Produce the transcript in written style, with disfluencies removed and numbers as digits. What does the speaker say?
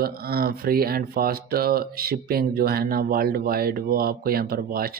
Free and fast shipping जो है ना वर्ल्ड वाइड, वो आपको यहाँ पर वॉच।